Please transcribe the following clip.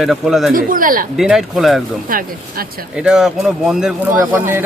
এটা খোলা থাকে। দুপুরবেলা? ডে নাইট খোলা একদম। থাকে। আচ্ছা, এটা কোনো বন্ধের কোনো ব্যাপার নেই।